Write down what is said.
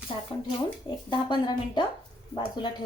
झाकण ठेवून एक 10-15 मिनटं बाजूला ठेवू.